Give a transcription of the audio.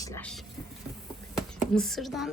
Mısırdan.